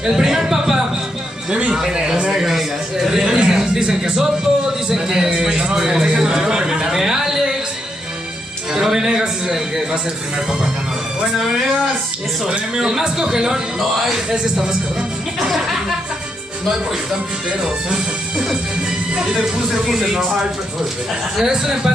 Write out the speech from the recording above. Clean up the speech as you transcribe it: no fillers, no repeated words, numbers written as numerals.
El primer papá. De mí. Dicen que Soto, dicen que Alex. Pero Venegas es el que va a ser el primer papá. Bueno, Venegas. Eso. El más cogelón. No hay. Ese está más cabrón. No hay porque están piteros. Yo te puse no hay. Es un empate.